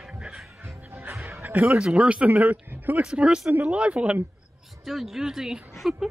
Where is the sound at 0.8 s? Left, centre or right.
Right.